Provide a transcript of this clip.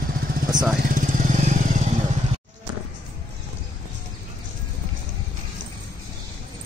असं आहे. धन्यवाद.